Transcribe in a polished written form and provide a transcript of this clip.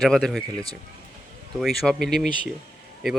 হায়দ্রাবাদের হয়ে খেলেছে। তো এই সব মিলিয়ে মিশিয়ে।